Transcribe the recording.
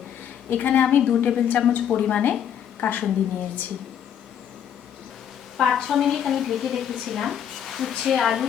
এখানে আমি 2 টেবিল চামচ পরিমাণে কাসুন্দি নিয়েছি। 5-6 মিনিট আমি ঢেকে রেখেছিলাম। উচ্ছে, আলু।